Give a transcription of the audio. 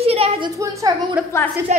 That has a twin turbo with a flat 6.